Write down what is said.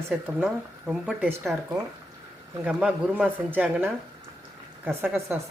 சேர்த்தோம்னா ரொம்ப டேஸ்ட்டாக இருக்கும். எங்கள் அம்மா குருமா செஞ்சாங்கன்னா கசகசா.